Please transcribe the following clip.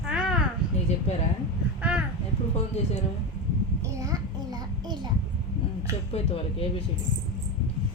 నీకు చెప్పారా? ఎప్పుడు ఫోన్ చేశారు? ఇలా ఇలా ఇలా. చెప్పు అయితే వాళ్ళకి ABCD.